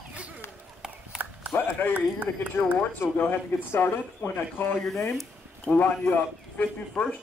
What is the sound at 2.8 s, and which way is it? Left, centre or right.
Speech, left.